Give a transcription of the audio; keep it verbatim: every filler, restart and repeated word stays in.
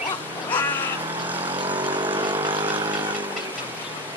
(no speech)